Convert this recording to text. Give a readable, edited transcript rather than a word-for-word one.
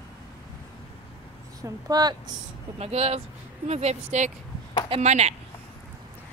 Some pucks with my glove, my vapor stick, and my net.